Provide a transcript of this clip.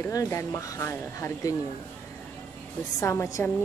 Dan mahal harganya. Besar macam ni.